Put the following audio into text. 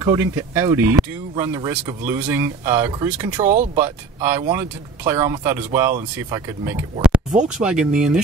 Coding to Audi do run the risk of losing cruise control, but I wanted to play around with that as well and see if I could make it work. Volkswagen, the initial